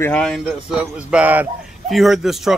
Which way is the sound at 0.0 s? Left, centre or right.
Centre.